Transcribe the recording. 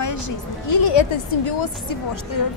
жизнь? Или это симбиоз всего, что